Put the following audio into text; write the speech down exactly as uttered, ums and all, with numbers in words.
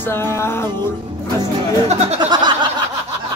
Sahur.